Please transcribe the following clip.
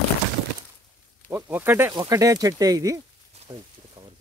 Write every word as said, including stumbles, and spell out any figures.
ఒక్కటే ఒక్కటే చెట్టే ఇది.